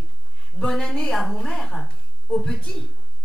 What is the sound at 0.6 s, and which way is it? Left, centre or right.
Speech, centre.